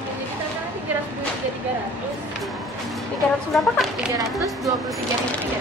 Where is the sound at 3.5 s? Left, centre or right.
Centre.